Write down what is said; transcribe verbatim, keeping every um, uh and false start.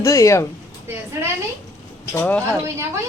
બધું એમ. તે સડે નહીં. તો મારું હોય.